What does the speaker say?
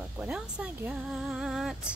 Look what else I got.